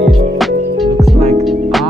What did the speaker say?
Looks like.